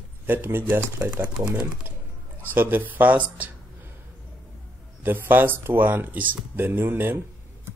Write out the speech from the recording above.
Let me just write a comment. So the first one is the new name.